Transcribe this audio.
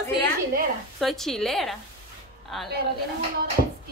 Sí. Chilera. Soy chilera. Pero tiene un olor.